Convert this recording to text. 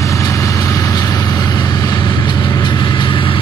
(no speech)